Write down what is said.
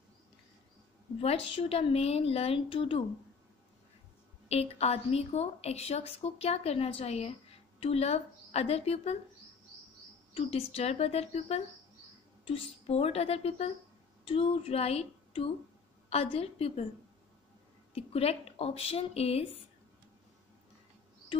What should a man learn to do? एक आदमी को, एक शख्स को क्या करना चाहिए? To love other people, to disturb other people, to support other people, to write to other people. The correct option is to